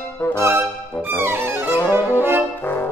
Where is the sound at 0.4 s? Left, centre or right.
Right.